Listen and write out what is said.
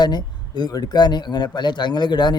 ഇത് എടുക്കാൻ, അങ്ങനെ പല ചങ്ങലക്ക് ഇടാൻ.